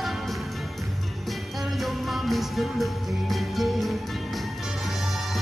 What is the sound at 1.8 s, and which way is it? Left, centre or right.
Music, centre.